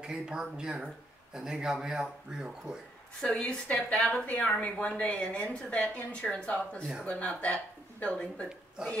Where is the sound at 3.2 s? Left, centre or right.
Centre.